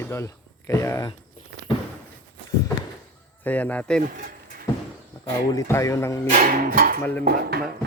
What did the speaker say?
Idol. Kaya saya natin. Nakahuli tayo ng medyo.